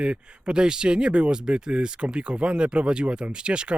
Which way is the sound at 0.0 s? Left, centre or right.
Right.